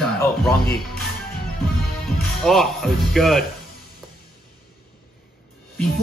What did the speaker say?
Oh, wrong geek. Oh, it's good.